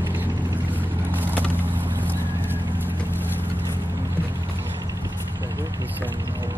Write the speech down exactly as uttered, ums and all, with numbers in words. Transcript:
Bisa.